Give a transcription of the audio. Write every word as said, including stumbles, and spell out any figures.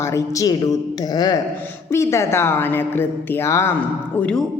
പറിച്ചെടുത്ത് വിദധാന കൃത്യാം ഒരു.